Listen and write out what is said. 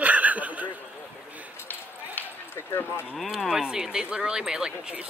Take care of Mom. They literally made like a cheese.